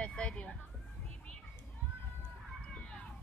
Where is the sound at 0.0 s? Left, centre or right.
Centre.